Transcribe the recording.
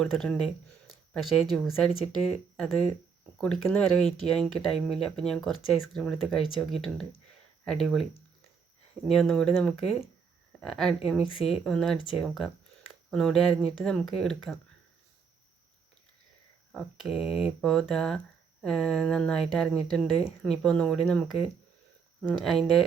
കൊടുത്തിട്ടുണ്ട്. പക്ഷേ ജ്യൂസ് അടിച്ചിട്ട് അത് കുടിക്കുന്ന വരെ വെയിറ്റ് ചെയ്യാൻ എനിക്ക് ടൈമില്ല. അപ്പോൾ ഞാൻ കുറച്ച് ഐസ്ക്രീം എടുത്ത് കഴിച്ച് നോക്കിയിട്ടുണ്ട്. അടിപൊളി. ഇനി ഒന്നും കൂടി നമുക്ക് മിക്സി ഒന്ന് അടിച്ച് നോക്കാം. ഒന്നുകൂടി അരിഞ്ഞിട്ട് നമുക്ക് എടുക്കാം. ഓക്കെ, ഇപ്പോൾ ഇതാ നന്നായിട്ട് അരിഞ്ഞിട്ടുണ്ട്. ഇനിയിപ്പോൾ ഒന്നും കൂടി നമുക്ക് അതിന്റെ.